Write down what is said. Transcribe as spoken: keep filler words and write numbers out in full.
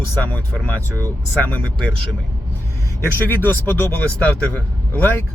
Саму інформацію самими першими. Якщо відео сподобалось, ставте лайк.